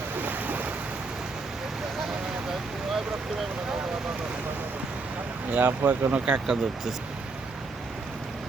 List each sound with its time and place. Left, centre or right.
0.2 s a sound: right
5.5 s speech: right
6.2 s speech: centre